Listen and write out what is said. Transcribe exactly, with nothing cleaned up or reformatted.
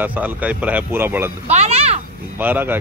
साल का ही पर है पूरा बड़द। बारह बारह का।